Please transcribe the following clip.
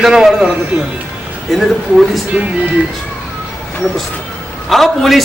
പീഡനമാണ് നടന്നിട്ടുള്ളത്. എന്നിട്ട് പോലീസ് ഇത് മൂടി വെച്ചു. ആണ് പ്രശ്നം. ആ പോലീസ്.